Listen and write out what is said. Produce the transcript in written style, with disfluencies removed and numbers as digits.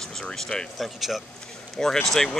Missouri State. Thank you, Chuck. Morehead State.